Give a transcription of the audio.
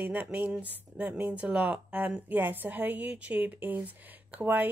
That means a lot. Yeah, so her YouTube is Kawaii.